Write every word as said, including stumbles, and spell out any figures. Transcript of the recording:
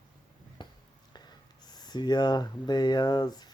Siyah, beyaz.